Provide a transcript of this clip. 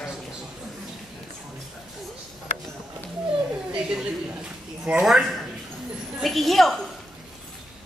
Forward. Mickey, heel.